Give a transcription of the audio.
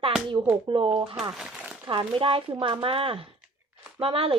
ตาลมีอยู่6 โลค่ะ ขาดไม่ได้คือมาม่า มาม่าเหลือ